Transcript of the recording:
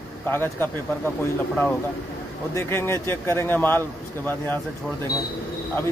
कागज़ का पेपर का कोई लफड़ा होगा, वो देखेंगे, चेक करेंगे माल, उसके बाद यहाँ से छोड़ देंगे। अभी।